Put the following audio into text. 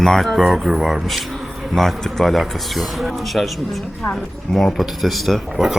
Night Burger varmış. Night'lıkla alakası yok. Şarjı mı? Mor patateste. Bakalım.